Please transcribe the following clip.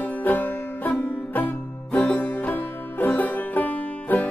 (no speech)